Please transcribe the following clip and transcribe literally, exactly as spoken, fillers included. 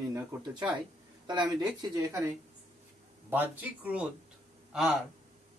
নির্ণয় করতে চাই, তাহলে আমি দেখছি যে এখানে বাহ্যিক রোধ আর।